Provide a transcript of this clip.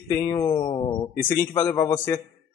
Esse link vai levar você.